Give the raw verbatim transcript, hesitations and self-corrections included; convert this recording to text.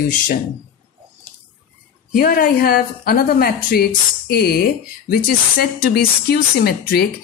Here I have another matrix A, which is said to be skew symmetric.